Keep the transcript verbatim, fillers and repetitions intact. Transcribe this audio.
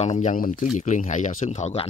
Nông dân mình cứ việc liên hệ vào số điện thoại của ảnh.